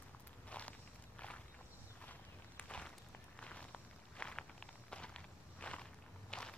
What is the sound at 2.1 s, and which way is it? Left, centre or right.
Walk, centre.